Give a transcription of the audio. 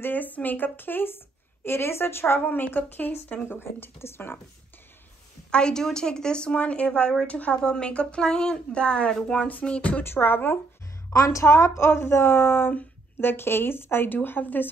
This makeup case, it is a travel makeup case. Let me go ahead and take this one out. I do take this one if I were to have a makeup client that wants me to travel. On top of the case, I do have this.